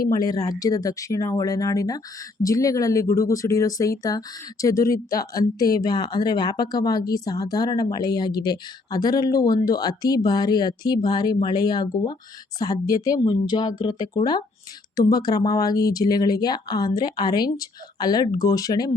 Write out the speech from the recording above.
ಮಳೆ ರಾಜ್ಯದ ದಕ್ಷಿಣ ಒಳನಾಡಿನ ಜಿಲ್ಲೆಗಳಲ್ಲಿ ಗುಡುಗು ಸಿಡಿಲು ಸಹಿತ ಚದುರಿದಂತೆ ಅಂದರೆ ವ್ಯಾಪಕವಾಗಿ ಸಾಧಾರಣ ಮಳೆಯಾಗಿದೆ. ಅದರಲ್ಲೂ ಒಂದು ಅತಿ ಭಾರಿ ಮಳೆಯಾಗುವ ಸಾಧ್ಯತೆ. ಮುಂಜಾಗ್ರತೆ ಕೂಡ ತುಂಬ ಕ್ರಮವಾಗಿ ಈ ಜಿಲ್ಲೆಗಳಿಗೆ ಅಂದರೆ ಆರೆಂಜ್ ಅಲರ್ಟ್ ಘೋಷಣೆ.